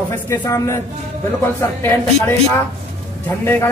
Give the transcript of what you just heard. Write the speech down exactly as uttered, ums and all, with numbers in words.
Office के सामने बिल्कुल सर टेंट खड़ेगा, झंडे।